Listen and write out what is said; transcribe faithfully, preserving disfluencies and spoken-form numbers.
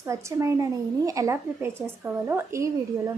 స్వచ్ఛమైన నెయ్యిని ఎలా ప్రిపేర్ చేసుకోవాలో ఈ వీడియోలో.